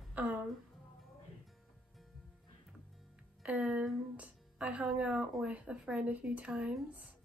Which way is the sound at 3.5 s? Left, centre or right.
Right.